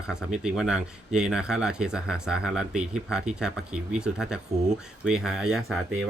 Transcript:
Samitiṃ vanaṃ. Ye nāgarāje sahasā haranti, dibbā dijā pakkhi visuddhacakkhū, vehāyasā te